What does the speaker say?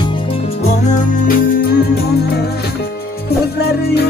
Onam, onam, ko'zlari.